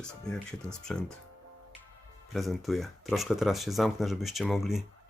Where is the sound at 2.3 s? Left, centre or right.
Centre.